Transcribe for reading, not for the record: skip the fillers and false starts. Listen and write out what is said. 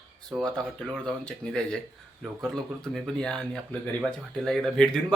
So आता हॉटेलवर जाऊन चटणी द्यायची आहे. लवकर लवकर तुम्ही पण या आणि आपलं गरिबाच्या हॉटेलला एकदा भेट देऊन.